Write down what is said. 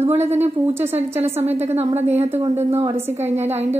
അതുപോലെ തന്നെ പൂച്ച ചില സമയത്തൊക്കെ നമ്മുടെ ദേഹത്ത് കൊണ്ടുവന്ന് ഉരസി കഴിഞ്ഞാൽ അതിന്റെ